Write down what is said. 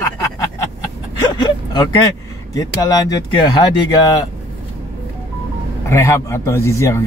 Oke, kita lanjut ke Hadiga Rehab atau Azizi ya Kang.